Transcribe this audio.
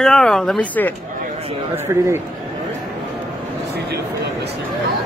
Let me see it. That's pretty neat.